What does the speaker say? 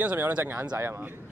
上面有兩隻眼仔係嘛？